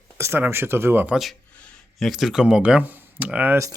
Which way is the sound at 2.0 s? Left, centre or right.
Centre.